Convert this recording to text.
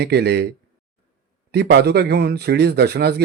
केले. ती पादुका घेऊन शिर्डीस दर्शनास.